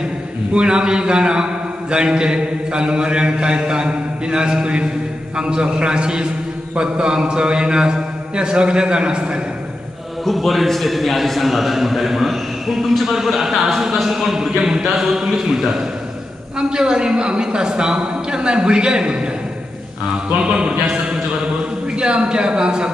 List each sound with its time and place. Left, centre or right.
0.6 s a man's voice: right
10.2 s a man's voice: centre; by 19.1 s right
20.4 s a man's voice: right
21.9 s a man's voice: right